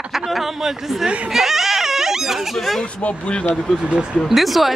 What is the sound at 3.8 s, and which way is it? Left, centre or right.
Speech, right.